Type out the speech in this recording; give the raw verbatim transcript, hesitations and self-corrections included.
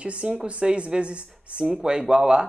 vinte e cinco, seis vezes cinco é igual a